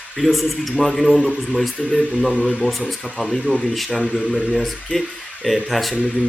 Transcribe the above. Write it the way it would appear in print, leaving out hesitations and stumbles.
Biliyorsunuz ki Cuma günü 19 Mayıs'tı ve bundan dolayı borsamız kapalıydı. O gün işlem görmedi ne yazık ki. Perşembe günü.